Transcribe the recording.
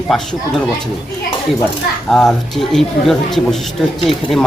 515 বছরে এবার। আর হচ্ছে এই পুজোর হচ্ছে বৈশিষ্ট্য হচ্ছে এখানে।